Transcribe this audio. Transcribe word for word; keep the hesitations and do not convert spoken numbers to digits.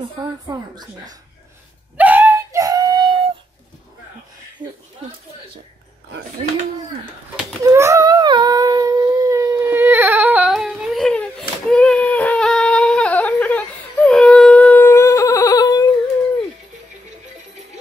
Thank you.